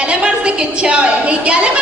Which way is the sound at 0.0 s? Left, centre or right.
Centre.